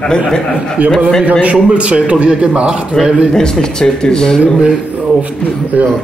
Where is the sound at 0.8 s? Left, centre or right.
Right.